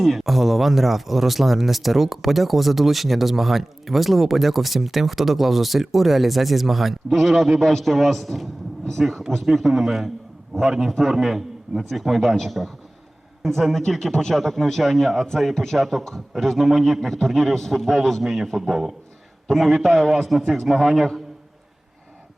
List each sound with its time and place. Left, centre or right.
0.0 s speech: centre
19.5 s speech: centre